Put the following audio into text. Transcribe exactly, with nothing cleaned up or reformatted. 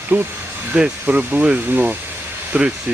Тут десь приблизно тридцять.